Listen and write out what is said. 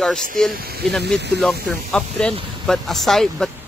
Are still in a mid to long term uptrend, but.